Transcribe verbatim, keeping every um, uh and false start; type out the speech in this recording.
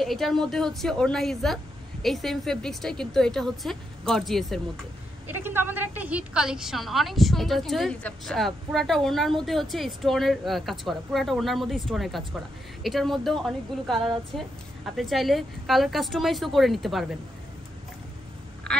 এটার মধ্যে হচ্ছে ওড়না হিজাব, এই সেম ফেব্রিক্সটাই কিন্তু এটা হচ্ছে গর্জিয়াসের মধ্যে। এটা কিন্তু আমাদের একটা হিট কালেকশন, অনেক সুন্দর। এটা হচ্ছে পুরাটা ওড়নার মধ্যে হচ্ছে স্টোনের কাজ করা, পুরাটা ওড়নার মধ্যে স্টোনের কাজ করা। এটার মধ্যেও অনেকগুলো কালার আছে, আপনি চাইলে কালার কাস্টমাইজও করে নিতে পারবেন। আর